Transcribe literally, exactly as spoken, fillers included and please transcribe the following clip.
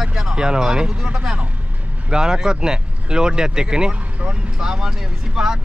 යනවනේ. මුදුනටම යනවා. ගාණක්වත් නැහැ ලෝඩ් එකත් එක්කනේ. ටොන් සාමාන්‍ය විසිපහක්.